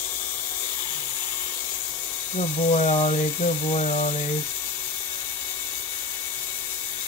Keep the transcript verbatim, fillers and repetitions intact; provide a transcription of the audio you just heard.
Good boy, Ollie. Good boy, Ollie.